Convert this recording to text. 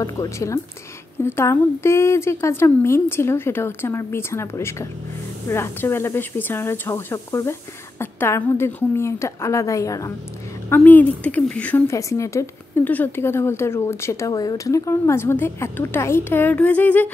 করছিলাম, কিন্তু তার মধ্যে যে কাজটা মেন ছিল সেটা হচ্ছে আমার বিছানা পরিষ্কার। রাত্রেবেলা বেশ বিছানাটা ঝকঝক করবে, আর তার মধ্যে ঘুমিয়ে একটা আলাদাই আরাম। আমি এই দিক থেকে ভীষণ ফ্যাসিনেটেড, কিন্তু সত্যি কথা বলতে রোজ সেটা হয়ে ওঠে না, কারণ মাঝে মধ্যে এতটাই টায়ার্ড হয়ে যায় যে।